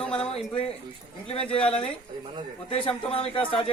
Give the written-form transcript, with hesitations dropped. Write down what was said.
మనం ఇంప్లిమెంట్ చేయాలని ఉద్దేశంతో మనం ఇక్కడ స్టార్ట్.